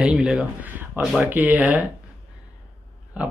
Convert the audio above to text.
यही मिलेगा। और बाकी ये है।